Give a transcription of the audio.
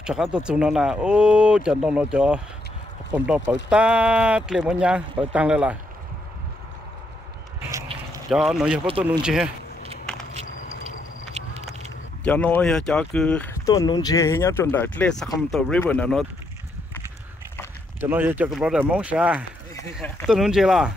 Cho các tôi chúng nó là ô cho nó cho còn đó bảo ta lên một nhà bảo tăng lên lại cho nó giờ bắt tôi nung chế cho nó cho cứ tôi nung chế nhá trong đại lê Sacramento River nó cho nó cho cái brother mong xa tôi nung chế là.